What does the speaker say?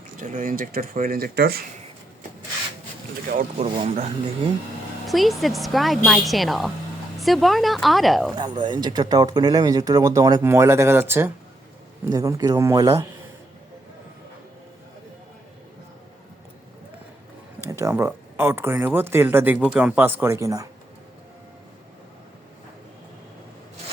চলো injector, fuel injector, এটাকে out করবো আমরা, দেখি। Please subscribe my channel, Subarna Auto. আমরা ইনজেক্টরটা আউট করে নিলাম। ইনজেক্টরের মধ্যে অনেক ময়লা দেখা যাচ্ছে, দেখুন কীরকম ময়লা। এটা আমরা আউট করে নেব। তেলটা দেখবো কেমন পাস করে কিনা।